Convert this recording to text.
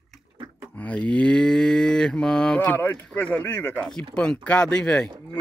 Aí, irmão. Cara, olha que coisa linda, cara. Que pancada, hein, velho?